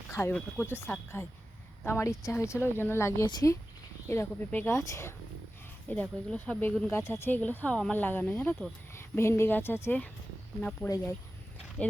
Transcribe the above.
খায়, ওটা কচুর শাক খায়। তো আমার ইচ্ছা হয়েছিল, ওই জন্য লাগিয়েছি। এই দেখো পেঁপে গাছ, এই দেখো এগুলো সব বেগুন গাছ আছে, এগুলো সব আমার লাগানো, জানো তো। ভেন্ডি গাছ আছে, না পড়ে যায়।